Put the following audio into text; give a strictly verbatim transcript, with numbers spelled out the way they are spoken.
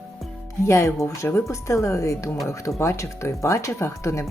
Я його вже випустила і думаю, хто бачив, той бачив, а хто не